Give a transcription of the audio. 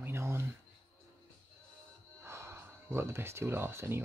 Going on. We've got the best till last anyway.